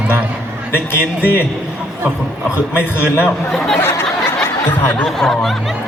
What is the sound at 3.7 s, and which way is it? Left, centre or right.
Speech, left.